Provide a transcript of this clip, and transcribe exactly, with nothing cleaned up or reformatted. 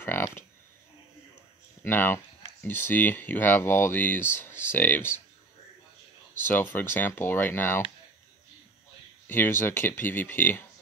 Now, you see you have all these saves. So, for example, right now, here's a kit P V P.